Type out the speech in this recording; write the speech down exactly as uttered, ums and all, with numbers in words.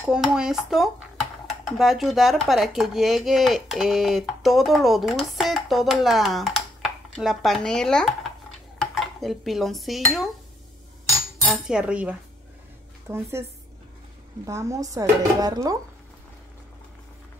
Cómo esto va a ayudar para que llegue eh, todo lo dulce, toda la, la panela, el piloncillo hacia arriba. Entonces vamos a agregarlo.